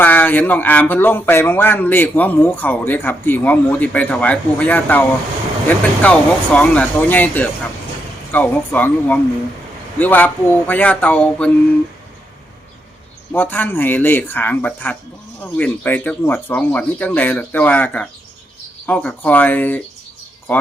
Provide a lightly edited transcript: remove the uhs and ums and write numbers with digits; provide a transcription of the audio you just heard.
ว่าเห็นน้องอามเพิ่นลงไปบางว่านเลขหัวหมูเข่าเด้ครับ ที่หัวหมูที่ไปถวายปู่พญาเต่าเห็นเป็น962น่ะโตใหญ่เติบครับ962อยู่หัวหมู หรือว่าปู่พญาเต่าเพิ่น บ่ทันให้เลขหางประทัดบ่เว้นไปจักงวดสองงวดนี่จังใดล่ะแต่ว่าก็ เฮาก็คอย ขอ